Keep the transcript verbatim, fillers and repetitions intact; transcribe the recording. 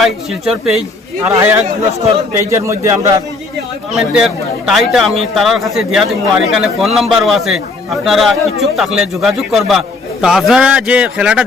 Silchar page আর আয়াজ লস্কর পেজের মধ্যে আমরা টুর্নামেন্টের টাইটা আমি তারার কাছে দিয়া দিব। আর এখানে ফোন নাম্বারও আছে, আপনারা ইচ্ছুক থাকলে যোগাযোগ করবা। তো আপনারা যে খেলাটা।